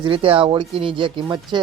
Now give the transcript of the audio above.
જ રીતે આ ઓળકીની જે કિંમત છે.